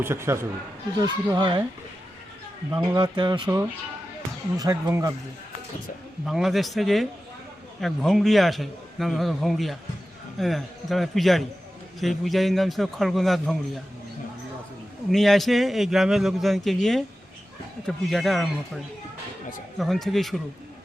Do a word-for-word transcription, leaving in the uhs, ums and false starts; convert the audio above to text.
বৈশাখ শুরু। পুজো শুরু হয় বাংলা তেরোশো উনষাট বঙ্গাব্দে। আচ্ছা। বাংলাদেশ থেকে এক ভঙ্গরিয়া আসে, নাম হলো ভঙ্গরিয়া, হ্যাঁ, তারপরে পূজারি। সেই পূজারীর নাম ছিল খড়গনাথ ভঙ্গরিয়া। উনি এসে এই গ্রামের লোকজনকে নিয়ে একটা পূজাটা আরম্ভ করেন। আচ্ছা। তখন থেকেই শুরু।